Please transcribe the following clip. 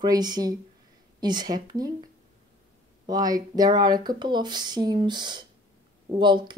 Crazy is happening. Like, there are a couple of Sims walking.